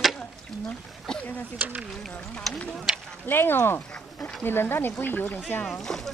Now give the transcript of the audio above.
嗯，掉下去不是游了。靓哦，你冷到你不会游，等下哦。